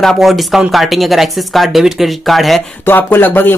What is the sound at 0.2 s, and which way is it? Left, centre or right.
Speech, centre.